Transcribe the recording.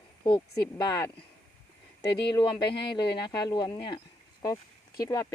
60 บาท แต่ดีรวมไปให้เลยนะคะ รวมเนี่ยก็คิดว่า